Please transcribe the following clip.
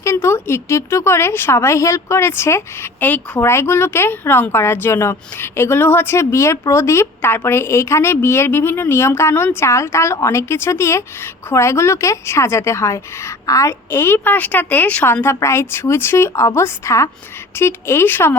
কিন্তু একটু একটু করে সবাই হেল্প করেছে এই খোড়াইগুলোকে রং করার জন্য। এগুলো হচ্ছে বিয়ের প্রদীপ, তারপরে এইখানে বিয়ের বিভিন্ন নিয়মকানুন, চাল টাল অনেক কিছু দিয়ে খোড়াইগুলোকে সাজাতে হয়। আর এই পাশটাতে সন্ধ্যা প্রায় ছুঁই ছুঁই অবস্থা, ঠিক এই সময়।